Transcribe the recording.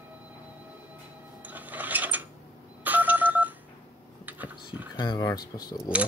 So you kind of are supposed to look.